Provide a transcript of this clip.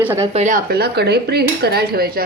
सगळ्यात पहिले आपल्याला कढई प्रीहीट करायला ठेवायची.